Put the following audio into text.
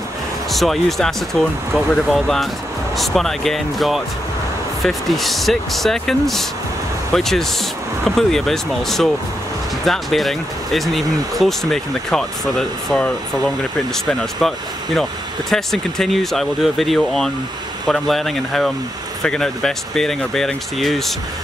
So I used acetone, got rid of all that, spun it again, got 56 seconds, which is completely abysmal. So that bearing isn't even close to making the cut for what I'm going to put in the spinners. But you know, the testing continues. I will do a video on what I'm learning and how I'm figuring out the best bearing or bearings to use.